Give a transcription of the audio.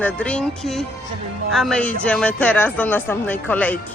Drinki, a my idziemy teraz do następnej kolejki.